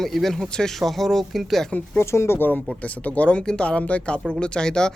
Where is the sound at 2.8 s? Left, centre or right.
Left.